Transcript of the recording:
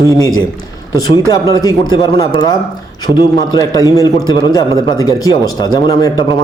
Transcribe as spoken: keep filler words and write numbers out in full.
সুই নিজে। তো সুইতে আপনারা কি করতে পারবেন? আপনারা শুধুমাত্র একটা ইমেল করতে পারবেন যে আপনাদের প্রাতিকার কী অবস্থা। যেমন আমি একটা প্রমাণ।